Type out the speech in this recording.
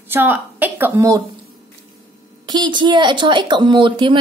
cho x cộng 1. Khi chia cho x cộng 1 thì hôm nay.